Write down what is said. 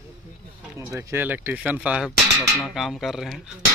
देखिए इलेक्ट्रीशियन साहब अपना काम कर रहे हैं।